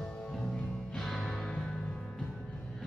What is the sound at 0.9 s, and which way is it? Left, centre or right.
Music, centre.